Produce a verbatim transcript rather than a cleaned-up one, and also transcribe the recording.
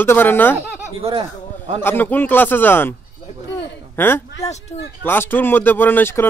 বলতে পারেন না? কি করে? আপনি কোন ক্লাসে যান? হ্যাঁ, ক্লাস টুর মধ্যে পড়েন স্কুলের।